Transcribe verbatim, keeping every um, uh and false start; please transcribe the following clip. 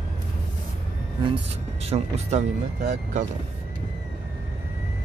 Więc się ustawimy, tak jak kazał.